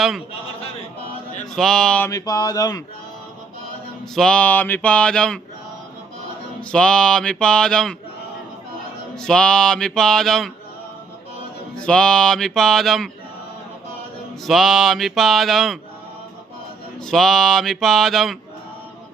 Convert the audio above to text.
స్వామి పాదం, స్వామి పాదం, స్వామి పాదం, స్వామి పాదం, స్వామి పాదం, స్వామి పాదం, స్వామి పాదం.